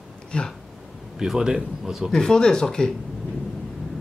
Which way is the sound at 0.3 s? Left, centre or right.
Centre.